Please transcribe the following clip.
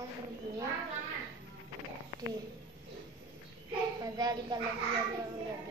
Berbunyi D. Fadzalikal ladzi yad'ul.